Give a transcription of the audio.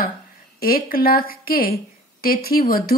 1 લાખ કે તેથી વધુ.